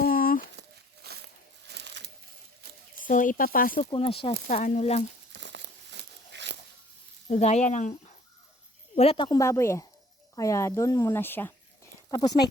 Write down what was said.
So, ipapasok ko na siya sa ano lang. Gaya ng, wala pa akong baboy eh. Kaya doon muna siya. Tapos may